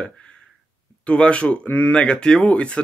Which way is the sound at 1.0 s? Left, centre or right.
Left.